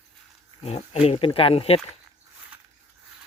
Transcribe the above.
นะครับอันนี้เป็นการเฮ็ด